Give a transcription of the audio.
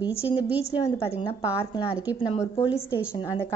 Beach. இந்த பீச்லேயே வந்து பார்த்திங்கன்னா பார்க்லாம் இருக்குது. இப்போ நம்ம ஒரு போலீஸ் ஸ்டேஷன் அந்த.